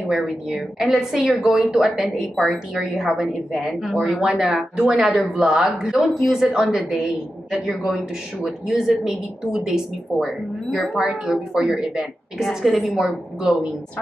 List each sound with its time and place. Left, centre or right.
0.0 s a woman's voice: centre
0.6 s a woman's voice: centre
4.2 s a woman's voice: centre
12.4 s a woman's voice: centre